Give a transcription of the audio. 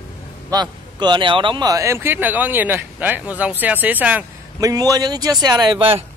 Vâng, cửa nẻo đóng mở êm khít này các bác nhìn này. Đấy, một dòng xe xế sang. Mình mua những chiếc xe này về.